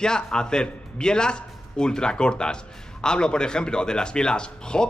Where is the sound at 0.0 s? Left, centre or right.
Centre.